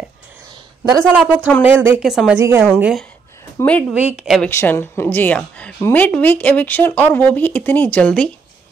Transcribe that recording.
दरअसल आप लोग थंबनेल देख के समझ ही गए होंगे, mid week eviction. जी हाँ, mid week eviction, और वो भी इतनी जल्दी।